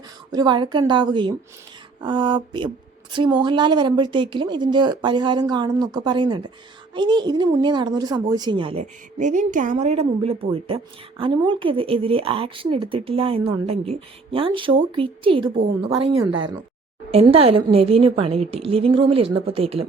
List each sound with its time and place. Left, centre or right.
0.3 s a woman's voice: centre